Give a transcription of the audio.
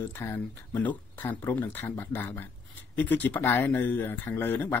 ឋានមនុស្ស ឋានព្រហ្ម និងឋានបាដាលបាទ។ នេះគឺជាផ្ដែនៅខាងលើហ្នឹងបាទ។